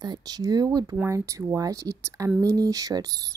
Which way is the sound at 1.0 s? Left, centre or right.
Right.